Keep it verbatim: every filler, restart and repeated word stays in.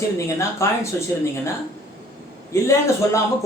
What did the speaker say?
வச்சுருந்தீங்கன்னா, காயின்ஸ் வச்சுருந்தீங்கன்னா, இல்லைன்னு சொல்லாமல்.